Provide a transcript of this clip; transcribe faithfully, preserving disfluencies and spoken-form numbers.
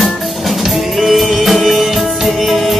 They say.